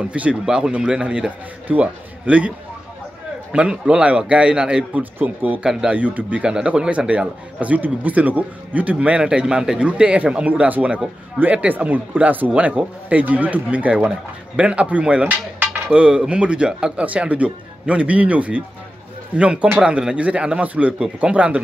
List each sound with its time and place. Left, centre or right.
0.0 s a man's voice: right
3.5 s a man's voice: right
4.9 s speech: right
6.4 s a man's voice: right
7.6 s speech: right
9.2 s a man's voice: right
9.8 s speech: right
11.4 s speech: right
17.0 s a man's voice: right